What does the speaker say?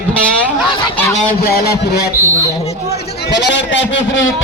आवाज यायला सुरुवात केलेली आहे. चला, श्री.